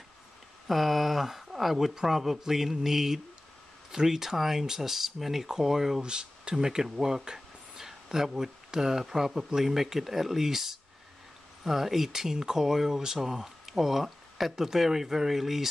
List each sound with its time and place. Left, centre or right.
0.7 s speech: centre
6.0 s speech: right
6.5 s speech: centre